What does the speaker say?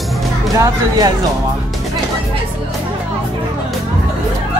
你知道他最厉害是什么吗？开始了。